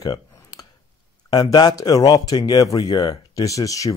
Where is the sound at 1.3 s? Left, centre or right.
Left.